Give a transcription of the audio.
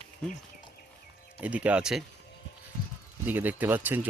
এদিকে আছে, এদিকে দেখতে পাচ্ছেন।